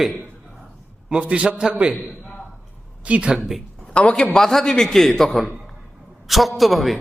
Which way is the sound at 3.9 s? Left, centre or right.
Left.